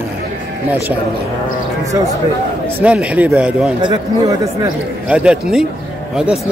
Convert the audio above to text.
ما شاء الله. 75. سنان الحليب هادو. هذا تني وهذا سنان. هذا تني وهذا سنان.